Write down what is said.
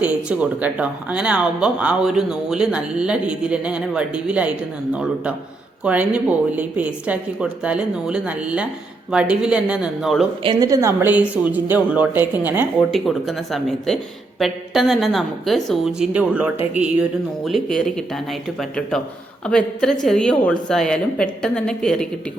തേച്ച് കൊടുക്കുക കേട്ടോ. അങ്ങനെ ആവുമ്പം ആ ഒരു നൂല് നല്ല രീതിയിൽ തന്നെ അങ്ങനെ വടിവിലായിട്ട് നിന്നോളൂ കേട്ടോ. കുഴഞ്ഞു പോവില്ല. ഈ പേസ്റ്റാക്കി കൊടുത്താൽ നൂല് നല്ല വടിവിൽ തന്നെ നിന്നോളും. എന്നിട്ട് നമ്മൾ ഈ സൂചിന്റെ ഉള്ളോട്ടേക്ക് ഇങ്ങനെ ഓട്ടി കൊടുക്കുന്ന സമയത്ത് പെട്ടെന്ന് തന്നെ നമുക്ക് സൂചിന്റെ ഉള്ളോട്ടേക്ക് ഈ ഒരു നൂല് കയറി കിട്ടാനായിട്ട് പറ്റും കേട്ടോ. അപ്പോൾ എത്ര ചെറിയ ഹോൾസ് ആയാലും പെട്ടെന്ന് തന്നെ കയറി കിട്ടി.